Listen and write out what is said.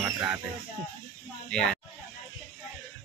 Mga travel. Ayan.